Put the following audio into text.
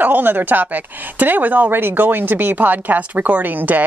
A whole nother topic. Today was already going to be podcast recording day.